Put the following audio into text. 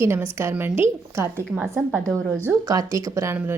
నమస్కారం అండి. కార్తీక మాసం 10వ రోజు కార్తీక పురాణంలో.